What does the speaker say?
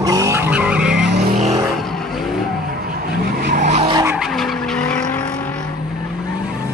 (no speech)